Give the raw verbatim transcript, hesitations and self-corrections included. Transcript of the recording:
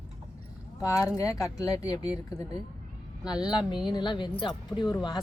பாருங்கள் கட்லெட் எப்படி இருக்குதுன்னு. நல்லா மீனெல்லாம் வெந்து அப்படி ஒரு வாசனை.